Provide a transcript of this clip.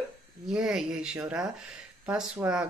Nie jeziora, pasła.